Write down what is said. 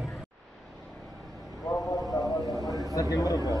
Sir, camera.